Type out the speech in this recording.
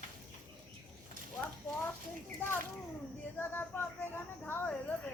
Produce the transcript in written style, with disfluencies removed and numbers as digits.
কিন্তু দারুণ, যে জায়গায় পারবে এখানে ঘা হয়ে যাবে।